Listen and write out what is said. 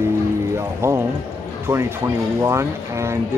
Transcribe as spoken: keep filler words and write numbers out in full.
The uh, home twenty twenty-one, and.